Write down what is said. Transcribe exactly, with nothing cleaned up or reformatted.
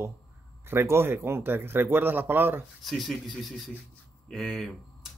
Recoge, ¿cómo te recuerdas las palabras? Sí, sí, sí, sí, sí. Eh,